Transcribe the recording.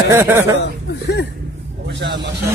I wish I had my shirt.